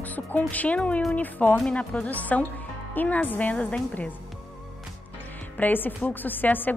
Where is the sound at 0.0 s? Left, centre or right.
Left.